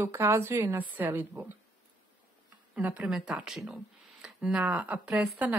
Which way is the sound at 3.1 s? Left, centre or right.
Centre.